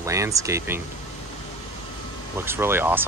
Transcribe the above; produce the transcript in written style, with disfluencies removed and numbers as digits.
Landscaping looks really awesome.